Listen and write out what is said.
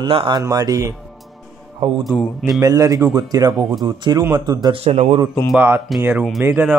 On ಮಾಡಿ. ಹೌದು, ನಿಮ್ಮೆಲ್ಲರಿಗೂ ಗೊತ್ತಿರಬಹುದು, ಚಿರು ಮತ್ತು ದರ್ಶನ್ ಅವರು ತುಂಬಾ ಆತ್ಮೀಯರು. ಮೇಘನಾ.